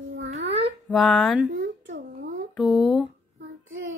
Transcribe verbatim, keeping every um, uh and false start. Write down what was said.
One, One, two, two. Three.